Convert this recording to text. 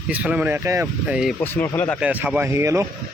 পিছফালে মানে একে এই পশ্চিমৰ ফালে, তাকে চাব আহি গ'লোঁ।